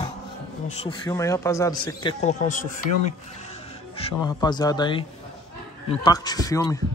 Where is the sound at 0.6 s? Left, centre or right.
Centre.